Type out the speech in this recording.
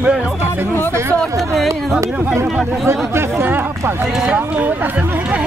Sorte também, né? Valeu, valeu, valeu. Tem que ter fé, rapaz.